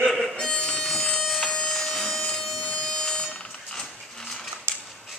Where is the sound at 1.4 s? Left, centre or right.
Centre.